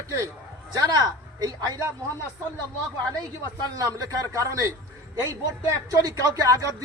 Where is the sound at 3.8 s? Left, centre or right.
Right.